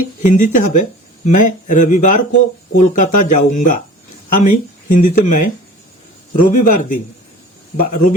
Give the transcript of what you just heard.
হিন্দিতে হবে मैं রবিবার কো কলকাতা যাউঙ্গা। আমি হিন্দিতে मैं, রবিবার দিন বা।